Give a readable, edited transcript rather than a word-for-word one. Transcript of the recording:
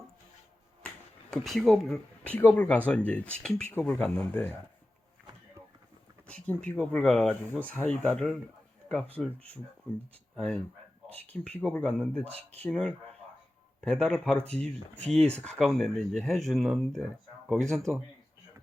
그 픽업을 가서 이제 치킨 픽업을 갔는데 치킨 픽업을 가가지고 사이다를 값을 주고, 아니, 치킨 픽업을 갔는데 치킨을 배달을 바로 뒤에서 가까운 데인데 이제 해주는데 거기서 또.